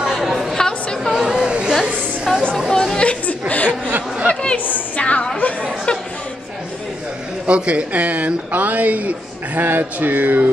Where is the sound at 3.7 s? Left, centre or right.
Right.